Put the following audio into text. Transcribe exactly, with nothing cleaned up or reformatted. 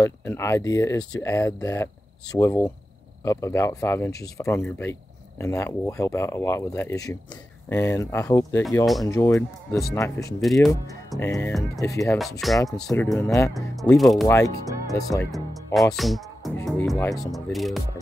But an idea is to add that swivel up about five inches from your bait, and that will help out a lot with that issue. And I hope that y'all enjoyed this night fishing video. And if you haven't subscribed, consider doing that. Leave a like. That's like awesome if you leave likes on my videos. I